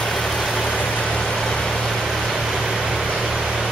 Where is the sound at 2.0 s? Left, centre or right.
Centre.